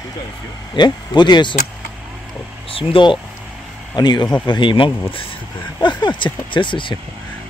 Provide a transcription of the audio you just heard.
예? 어디에서? 심도 아니, 이만큼 못했어. 재수씨.